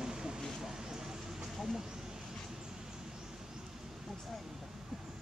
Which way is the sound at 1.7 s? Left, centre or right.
Centre.